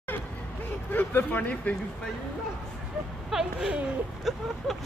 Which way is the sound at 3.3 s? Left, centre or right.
Centre.